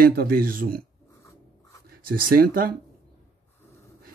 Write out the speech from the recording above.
Vezes 1, 60.